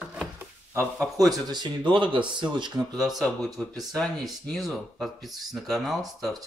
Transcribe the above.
Обходится это все недорого. Ссылочка на продавца будет в описании снизу. Подписывайтесь на канал, ставьте.